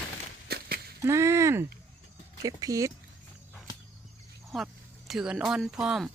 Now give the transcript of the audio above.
นั่น เก็บผิด ฮอดถืออ่อนๆ พร้อม